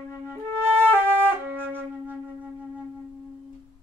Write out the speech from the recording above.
(no speech)